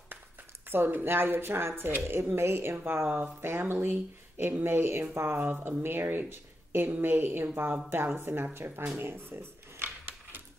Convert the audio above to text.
So now you're trying to, it may involve family. It may involve a marriage. It may involve balancing out your finances.